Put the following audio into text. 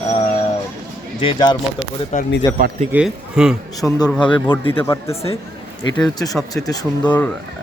যে যার মতো করে তার নিজের প্রার্থীকে সুন্দরভাবে ভোট দিতে পারতেছে। এটাই হচ্ছে সবচেয়ে সুন্দর।